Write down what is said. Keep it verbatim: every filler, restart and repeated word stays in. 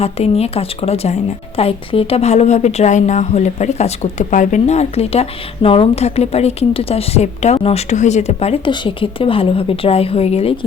হাতে নিয়ে কাজ করা যায় না। তাই ক্লেটা ভালোভাবে ড্রাই না হলে পারে কাজ করতে পারবেন না। আর ক্লেটা নরম থাকলে পারে কিন্তু তার শেপটাও নষ্ট হয়ে যেতে পারে। তো সেক্ষেত্রে ভালোভাবে ড্রাই হয়ে গেলেই।